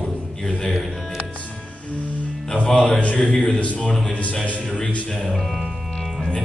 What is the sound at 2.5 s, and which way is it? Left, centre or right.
Music, left.